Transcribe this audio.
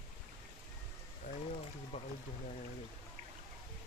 ايوا شوف البقر يدو هنايا.